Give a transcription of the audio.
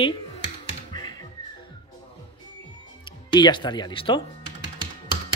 Y ya estaría listo.